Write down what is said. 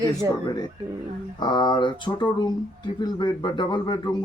করবে রেট। আর ছোট room, triple bed বা ডাবল বেডরুম।